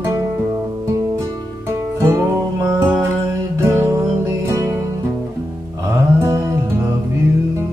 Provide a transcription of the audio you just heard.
For my darling, I love you.